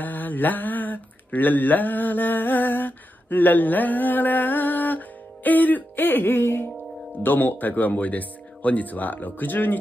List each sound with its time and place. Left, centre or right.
0.0 s mantra: left
7.2 s speech: left